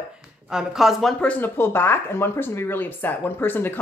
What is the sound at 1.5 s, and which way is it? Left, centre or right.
Speech, left.